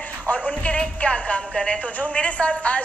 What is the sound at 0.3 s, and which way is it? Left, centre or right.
A woman's voice, left.